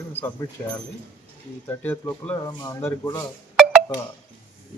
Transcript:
Submit చేయాలి. ఈ 30th లోపల మా అందరికి కూడా ఒక.